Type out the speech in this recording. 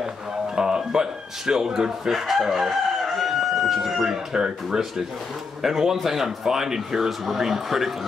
But still good fifth toe, which is a breed characteristic. And one thing I'm finding here is we're being critical.